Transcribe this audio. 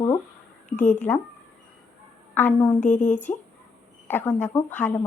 গুঁড়ো দিয়ে দিলাম আর নুন দিয়ে দিয়েছি। এখন দেখো ভালো।